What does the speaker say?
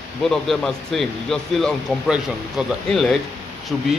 Both of them are same. You're just still on compression because the inlet should be